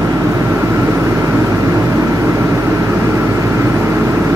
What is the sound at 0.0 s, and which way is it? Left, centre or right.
Vehicle, right.